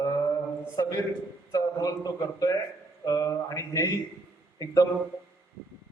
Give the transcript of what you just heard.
समीरचा role तो करतोय आणि हेही एकदम.